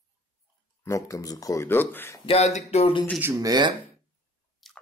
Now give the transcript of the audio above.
Noktamızı koyduk. Geldik dördüncü cümleye.